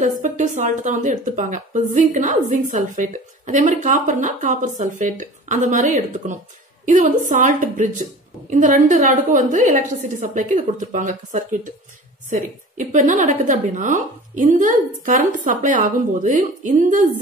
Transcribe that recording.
Respective salt தான் வந்து எடுத்துப்பாங்க. இப்போ ஜிங்க்னா ஜிங்க் சல்ஃபேட், அதே மாதிரி காப்பர்னா காப்பர் சல்ஃபேட், அந்த மாதிரி எடுத்துக்கணும். இது வந்து சால்ட் பிரிட்ஜ். இந்த ரெண்டு ராடுக்கும் வந்து எலக்ட்ரிசிட்டி சப்ளைக்கு இது கொடுத்துருப்பாங்க சர்க்கியூட். சரி, இப்போ என்ன நடக்குது அப்படின்னா இந்த கரண்ட் சப்ளை ஆகும்போது இந்த